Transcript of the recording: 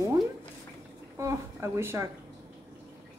Oh, I wish I